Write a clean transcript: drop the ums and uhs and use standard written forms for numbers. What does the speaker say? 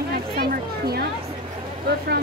Have summer camps, but from